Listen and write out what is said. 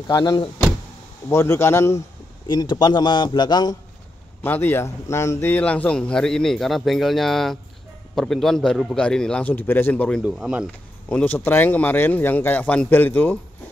Kanan, power window kanan ini depan sama belakang mati ya. Nanti langsung hari ini karena bengkelnya perpintuan baru buka hari ini, langsung diberesin power window, aman. Untuk streng kemarin yang kayak fan belt itu.